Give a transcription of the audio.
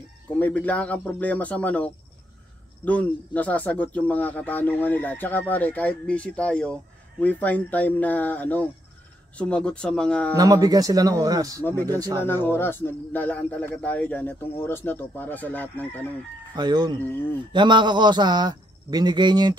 Kung may biglaan kang problema sa manok, dun nasasagot yung mga katanungan nila. Tsaka pare, kahit busy tayo, we find time na ano, sumagot sa mga Na mabigyan sila ng oras. Mabigyan sila ng oras. Naglalaan talaga tayo dyan. Itong oras na to para sa lahat ng tanong. Ayun. Yan mga kakosa, ha, binigay niya yung